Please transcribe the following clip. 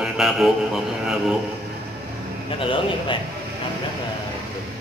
2 3 4 1 2 3 4. Rất là lớn nha các bạn, rất là.